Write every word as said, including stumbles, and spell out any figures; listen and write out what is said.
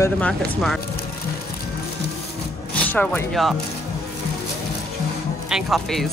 Go to the market tomorrow. Show what you got. And coffees.